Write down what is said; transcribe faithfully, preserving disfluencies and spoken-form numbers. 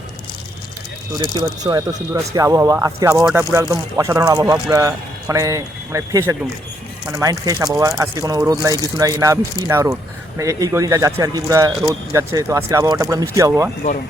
তো দেখতে পাচ্ছ এত সুন্দর আজকে আবহাওয়া। আজকের আবহাওয়াটা পুরো একদম অসাধারণ আবহাওয়া, পুরো মানে মানে ফ্রেশ একদম, মানে মাইন্ড ফ্রেশ আবহাওয়া। আজকে কোনো রোদ নাই, কিছু নাই, না বৃষ্টি না রোদ, মানে এই- এই কদিন যা যাচ্ছে আর কি, পুরো রোদ যাচ্ছে। তো আজকের আবহাওয়াটা পুরো মিষ্টি আবহাওয়া, গরম।